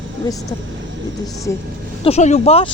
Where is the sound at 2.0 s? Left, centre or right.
Left.